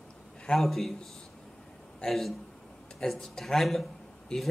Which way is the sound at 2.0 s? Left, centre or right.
Centre.